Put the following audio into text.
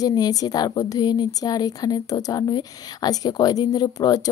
নিয়েছি, তারপর ধুয়ে নিচ্ছি। আর এখানে তো জানোই আজকে কয়দিন ধরে